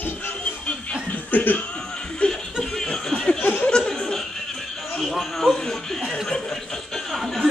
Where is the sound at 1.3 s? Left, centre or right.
Left.